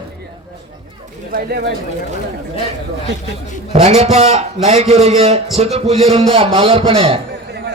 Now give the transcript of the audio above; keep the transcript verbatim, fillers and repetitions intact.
ರಂಗಪ್ಪ ನಾಯಕ್ ಇವರಿಗೆ ಸಿದ್ದು ಪೂಜಾರಿಂದ ಮಾಲಾರ್ಪಣೆ.